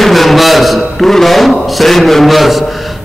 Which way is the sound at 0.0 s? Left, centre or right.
Centre.